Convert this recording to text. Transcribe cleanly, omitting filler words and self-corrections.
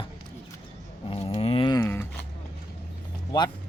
อืม วัด